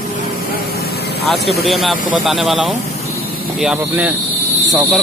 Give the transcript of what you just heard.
आज के वीडियो में आपको बताने वाला हूँ कि आप अपने शॉकर।